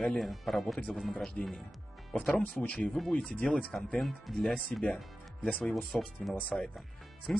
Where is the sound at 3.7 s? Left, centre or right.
Centre.